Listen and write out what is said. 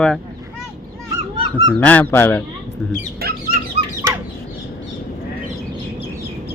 ના પાડે.